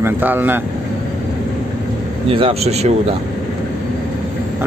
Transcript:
Mentalne. Nie zawsze się uda.